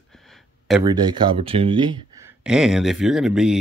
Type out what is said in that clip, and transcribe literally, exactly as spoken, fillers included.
Everyday Coppertunity. And if you're going to be